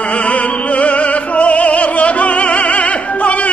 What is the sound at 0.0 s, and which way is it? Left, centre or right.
Opera, left.